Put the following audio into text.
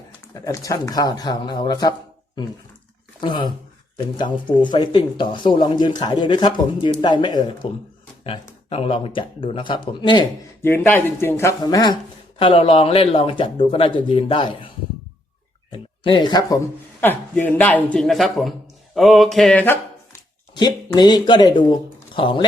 Action ท่าทางเอาละครับ เป็นกังฟู fighting ต่อสู้ลองยืนขาเดียวด้วยครับ ผมยืนได้ไหมเอ่ยผม ต้องลองจัดดูนะครับ ผมนี่ยืนได้จริง ๆ ครับเห็นไหมฮะถ้าเราลองเล่นลองจัดดูก็น่าจะยืนได้ นี่ครับผมอ่ะยืนได้จริงๆนะครับ ผม โอเคครับ คลิปนี้ก็ได้ดูของเล่น